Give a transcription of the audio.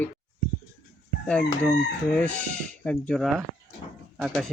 একদম ফ্রেশ এক জোড়া আকাশি।